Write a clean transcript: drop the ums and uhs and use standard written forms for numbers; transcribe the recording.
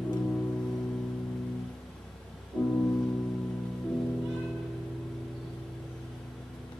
(no speech)